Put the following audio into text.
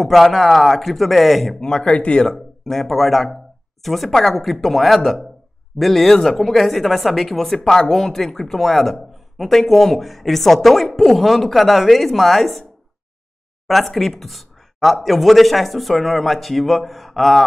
Comprar na CryptoBR uma carteira, né, para guardar. Se você pagar com criptomoeda, beleza. Como que a Receita vai saber que você pagou um trem com criptomoeda? Não tem como. Eles só estão empurrando cada vez mais para as criptos. Tá? Eu vou deixar a instrução normativa.